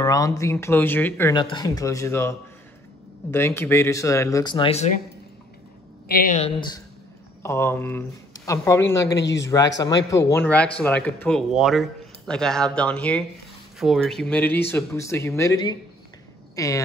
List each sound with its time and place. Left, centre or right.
0.0 s speech: centre
6.0 s speech: left
7.4 s speech: centre
9.2 s speech: left
10.1 s speech: centre